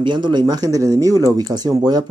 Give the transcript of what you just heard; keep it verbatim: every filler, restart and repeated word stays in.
Cambiando la imagen del enemigo y la ubicación. Voy a